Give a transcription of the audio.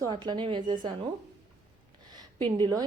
So అట్లనే వేసేసాను పిండిలో.